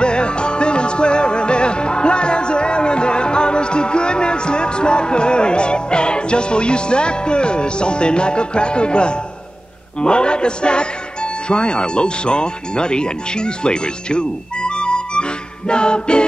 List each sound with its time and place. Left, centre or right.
0.0 s music: left
9.9 s a man's voice: left